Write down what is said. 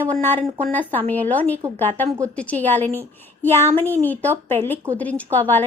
ఉన్నారనుకున్న సమయంలో నీకు గతం గుర్తు చేయాలని, యామిని నీతో పెళ్లి కుదిరించుకోవాలని.